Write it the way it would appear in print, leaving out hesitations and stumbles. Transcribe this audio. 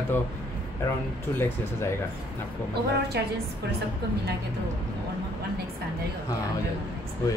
तो अराउंड 2 लैक्स जैसा जाएगा आपको, मतलब। ओवरऑल चार्जेस पूरा सबको मिला के तो ऑलमोस्ट 1 लैक्स का अंदर ही होता है। हाँ, हो जाएगा।